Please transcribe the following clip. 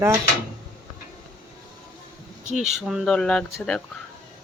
কি সুন্দর লাগছে দেখো।